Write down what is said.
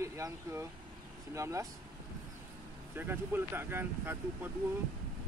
Yang ke-19, saya akan cuba letakkan 1/2.